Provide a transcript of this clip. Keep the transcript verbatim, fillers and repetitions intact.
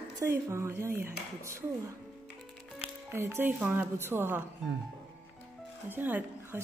这一房好像也还不错啊。哎，这一房还不错哈。嗯。好像还好。